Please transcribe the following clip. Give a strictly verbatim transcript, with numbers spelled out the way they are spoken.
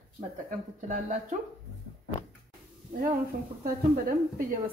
መጠቀም ትችላላችሁ። ያው ሽንኩርታችን በደንብ እየበሰለ።